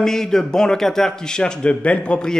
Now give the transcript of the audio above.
De bons locataires qui cherchent de belles propriétés.